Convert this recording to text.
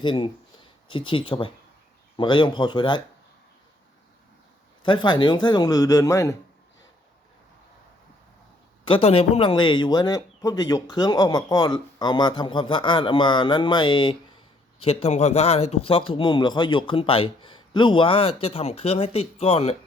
ซิน ฉีดๆเข้าไป มันก็ยังพอช่วยได้ สายไฟนี่ต้องใช้ต้องลือเดินไหมเนี่ย ก็ตอนนี้ผมลังเลอยู่ว่าเนี่ยผมจะยกเครื่องออกมาก่อนเอามาทำความสะอาดเอามานั้นไม่ เช็ดทำความสะอาดให้ทุกซอกทุกมุมแล้วค่อยยกขึ้นไป หรือว่าจะทำเครื่องให้ติดก่อนเนี่ย